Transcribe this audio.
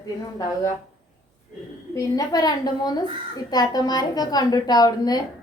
ഉണ്ടാവുക. പിന്നെ ഇപ്പൊ 2-3 ഇത്താത്തമാരൊക്കെ കണ്ടിട്ടോ അവിടുന്ന്.